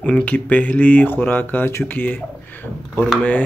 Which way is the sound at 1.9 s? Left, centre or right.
Left.